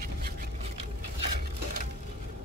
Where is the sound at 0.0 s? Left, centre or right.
Right.